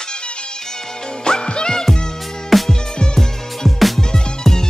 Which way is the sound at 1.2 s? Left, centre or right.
Left.